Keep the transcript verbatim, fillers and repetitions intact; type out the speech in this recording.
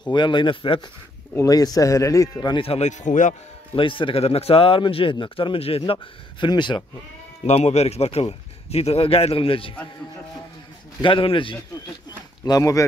خويا الله ينفعك والله يسهل عليك، راني تهليت في خويا، الله يسرك. درنا أكثر من جهدنا، أكثر من جهدنا في المشرى. اللهم بارك تبارك الله. جيت قاعد الغنم تجي، قاعد الغنم تجي. اللهم بارك.